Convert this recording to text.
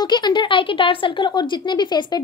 कि अंडर आई के dark circle और जितने भी फेस पे।